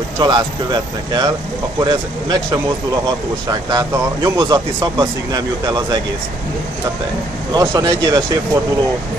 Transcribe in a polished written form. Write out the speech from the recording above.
Csalást követnek el, akkor ez meg sem mozdul a hatóság, tehát a nyomozati szakaszig nem jut el az egész. Tehát lassan egyéves évforduló.